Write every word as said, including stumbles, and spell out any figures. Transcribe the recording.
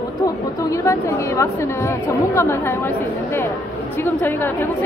보통, 보통 일반적인 왁스는 전문가만 사용할 수 있는데 지금 저희가 대구.